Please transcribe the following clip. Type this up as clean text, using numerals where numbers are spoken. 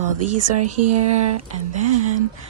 All these are here, and then